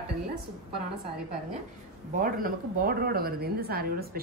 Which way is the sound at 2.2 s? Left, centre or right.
Right.